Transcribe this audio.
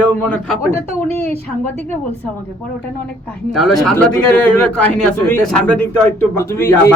মনে ফাপুর। ওটা তো উনি সাংবাদিকরা বলছে আমাকে, পরে ওটা নিয়ে অনেক কাহিনী তাহলে আছে। সাংবাদিকের এগুলো কাহিনী আছে, সাংবাদিক তো একটু তুমি।